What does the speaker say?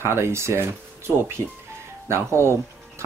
他的一些作品，然后。